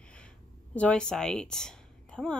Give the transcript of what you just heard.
Zoisite. Come on.